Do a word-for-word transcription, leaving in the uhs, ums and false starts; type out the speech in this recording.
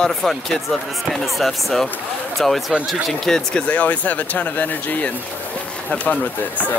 Lot of fun. Kids love this kind of stuff, so it's always fun teaching kids because they always have a ton of energy and have fun with it. So.